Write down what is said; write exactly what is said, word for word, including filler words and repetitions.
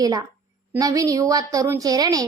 केला. नवीन युवा तरुण चेहऱ्याने.